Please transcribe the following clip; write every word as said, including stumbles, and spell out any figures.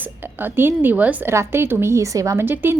तीन दिवस रात्री तुम्ही ही सेवा म्हणजे तीन.